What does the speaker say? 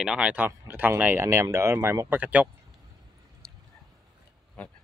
Nó hai thân, cái thân này anh em đỡ mai mốt bắt cái chốt.